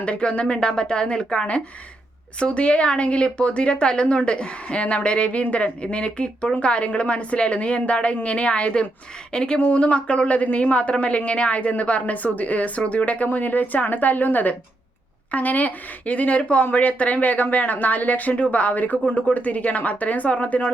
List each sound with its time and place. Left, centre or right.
0.0 s a woman's voice: left
9.3 s a woman's voice: left
9.6 s speech: left
13.2 s speech: left